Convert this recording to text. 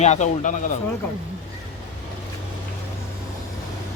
असा उलटा नका दाखवू.